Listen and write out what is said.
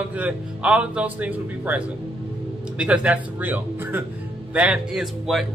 good. All of those things will be present because that's real. That is what